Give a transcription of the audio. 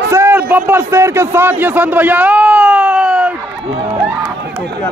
शेर बब्बर शेर के साथ ये संत भैया।